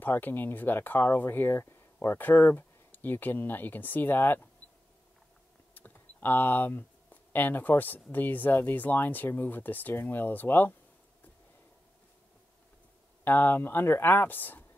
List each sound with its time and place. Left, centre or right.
0.0 s speech: left
5.8 s speech: left
13.2 s speech: left